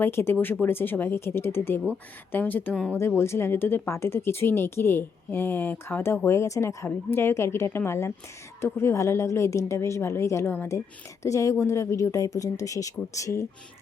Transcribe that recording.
সবাই খেতে বসে পড়েছে, সবাইকে খেতে টেতে দেবো। তাই আমি তো ওদের বলছিলাম যে তোদের পাতে তো কিছুই নেই, কী রে, খাওয়া দাওয়া হয়ে গেছে না খাবি? যাই হোক, আর কি ঠাট্টা মারলাম। তো খুবই ভালো লাগলো, এই দিনটা বেশ ভালোই গেল আমাদের। তো যাই হোক বন্ধুরা, ভিডিওটা এই পর্যন্ত শেষ করছি।